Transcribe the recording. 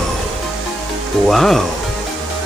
Wow.